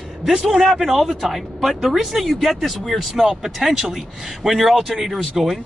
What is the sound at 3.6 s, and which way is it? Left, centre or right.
Speech, centre.